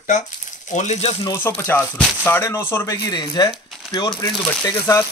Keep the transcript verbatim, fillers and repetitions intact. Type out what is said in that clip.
Only just नौ सौ पचास रुपए, साढ़े नौ सौ रुपए की रेंज है, प्योर प्रिंट दुपट्टे के साथ।